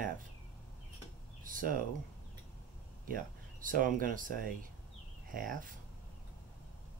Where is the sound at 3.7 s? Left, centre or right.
Centre.